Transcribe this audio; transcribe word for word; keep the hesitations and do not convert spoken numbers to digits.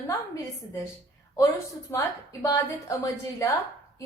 Birisidir. Oruç tutmak ibadet amacıyla.